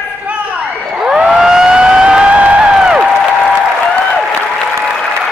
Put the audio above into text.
Drive.